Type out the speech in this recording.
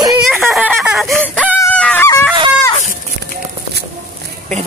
(no speech)